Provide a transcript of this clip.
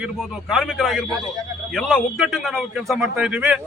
ಕಾರ್ಮಿಕರಾಗಿರ್ಬೋದು, ಎಲ್ಲ ಒಗ್ಗಟ್ಟಿಂದ ನಾವು ಕೆಲಸ ಮಾಡ್ತಾ ಇದ್ದೀವಿ.